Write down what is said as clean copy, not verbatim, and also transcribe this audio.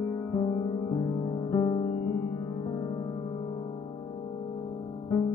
(no speech)